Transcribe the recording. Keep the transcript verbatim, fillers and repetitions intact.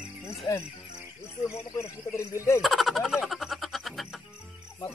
S M. S M mo ko nakita diri building. Gani.